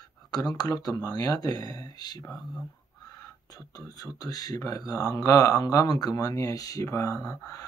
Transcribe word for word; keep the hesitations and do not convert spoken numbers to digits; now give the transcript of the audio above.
그런 클럽도 망해야 돼, 씨발. 저도 저도 씨발 그 안 가 안 가면 그만이야, 씨발.